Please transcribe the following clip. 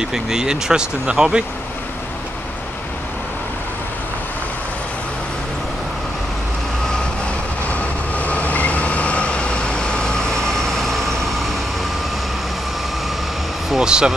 Keeping the interest in the hobby. 4 7.